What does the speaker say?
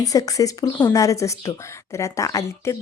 Successful होणारच असतो. तर आता आदित्य.